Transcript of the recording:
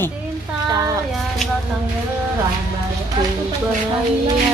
Cinta yang datang.